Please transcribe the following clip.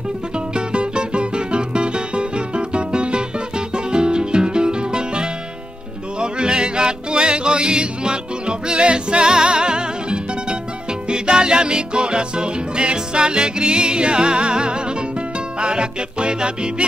Doblega tu egoísmo a tu nobleza y dale a mi corazón esa alegría para que pueda vivir.